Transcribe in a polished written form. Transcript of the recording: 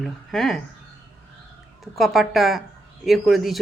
হ্যাঁ, তো কপারটা ইয়ে করে দিয়েছিল।